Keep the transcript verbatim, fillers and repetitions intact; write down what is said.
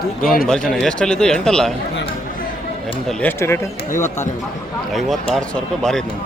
ಇದೊಂದು ಭಾರಿ ಚೆನ್ನಾಗಿ. ಎಷ್ಟಲ್ಲಿದ್ದು? ಎಂಟಲ್ಲ? ಎಂಟಲ್ಲಿ. ಎಷ್ಟು ರೇಟ್? ಐವತ್ತಾರು. ಐವತ್ತಾರು ಸಾವಿರ ರೂಪಾಯಿ. ಭಾರಿ ಐತೆ ನೋಡಿ.